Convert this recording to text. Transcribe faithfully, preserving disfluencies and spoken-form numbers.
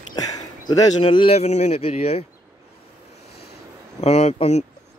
But there's an eleven minute video, and I, I'm.